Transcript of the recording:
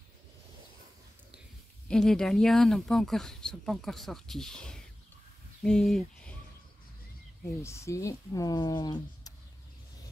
Et les dahlias sont pas encore sortis. Mais et ici, mon